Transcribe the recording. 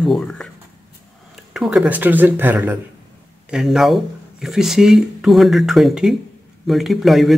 Volt. Two capacitors in parallel. And now if we see 220 multiply with